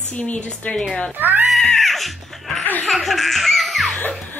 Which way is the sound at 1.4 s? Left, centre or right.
Centre.